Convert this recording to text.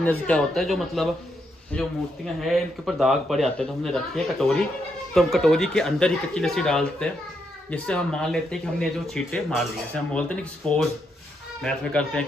क्या होता है जो मतलब जो मूर्तियां हैं इनके ऊपर दाग पड़े आते हैं, तो हमने रखी है कटोरी, तो हम कटोरी के अंदर ही कच्ची लस्सी डालते हैं, जिससे हम मान लेते हैं कि हमने जो छींटे मार दिए। जैसे हम बोलते हैं ना कि सपोज मैथ में करते हैं।